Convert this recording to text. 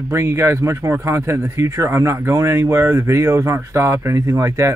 Bring you guys much more content in the future. I'm not going anywhere. The videos aren't stopped or anything like that.